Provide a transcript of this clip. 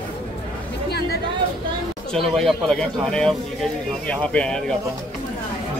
चलो भाई आपको लगे खाने अब, ठीक है जी। हम यहाँ पे आए हैं, दिखाता हूँ।